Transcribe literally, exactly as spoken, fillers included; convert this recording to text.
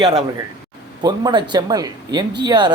அவர்கள். பொன்மனச்செம்மல் எம்ஜிஆர்.